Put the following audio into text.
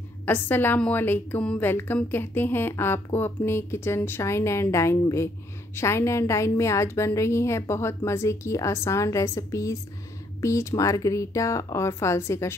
अस्सलामुअलैकुम, welcome कहते हैं आपको अपने kitchen shine and dine में। Shine and dine में आज बन रही है बहुत मज़े की आसान recipes, peach margarita और फालसे का।